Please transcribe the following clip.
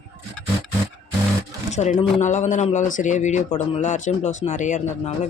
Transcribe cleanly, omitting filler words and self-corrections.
So 2-3 நாளாக வந்து நம்மளால் சரியாக வீடியோ போட முடியல. அர்ஜென்ட் ப்ளவுஸ் நிறைய இருந்ததுனால.